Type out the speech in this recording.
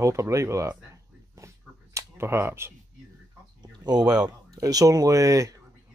Hope I'm right with that. Perhaps. Oh well. It's only